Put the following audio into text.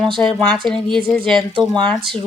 মশাই মাছ এনে দিয়েছে, জ্যান্ত মাছ।